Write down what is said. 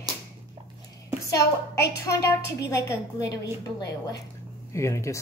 So it turned out to be like a glittery blue. You're gonna give